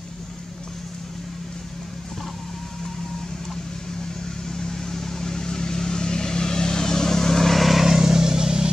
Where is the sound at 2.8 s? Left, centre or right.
Centre.